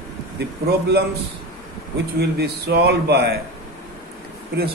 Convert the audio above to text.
The problems which will be solved by Prince.